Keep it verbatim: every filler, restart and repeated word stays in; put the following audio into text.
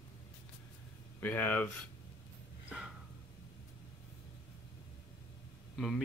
We have